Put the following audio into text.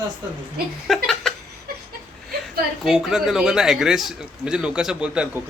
असतातच ना. कोकणातल्या लोकांना ॲग्रेस, म्हणजे लोक असं बोलतात.